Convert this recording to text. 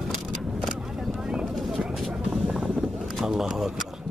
الله أكبر.